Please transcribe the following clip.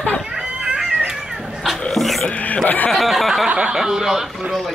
Pluto, like.